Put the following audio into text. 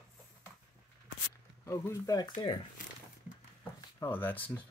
Oh, who's back there? Oh, that's